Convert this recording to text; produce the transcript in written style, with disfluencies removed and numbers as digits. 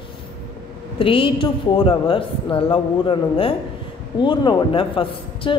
3 to 4 hours நல்லா ஊறணுங்க. ஊறின உடனே first